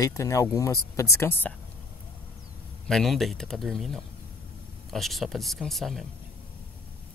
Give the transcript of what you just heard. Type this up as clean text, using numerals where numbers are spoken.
Deita, né? Algumas pra descansar. Mas não deita pra dormir, não. Acho que só pra descansar mesmo.